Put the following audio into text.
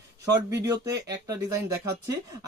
Short ভিডিওতে একটা design দেখাচ্ছি।